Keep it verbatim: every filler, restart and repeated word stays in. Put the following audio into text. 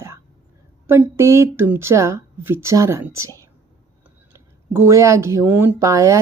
पण ते तुमच्या विचारांचे. गोळ्या घेऊन पाया.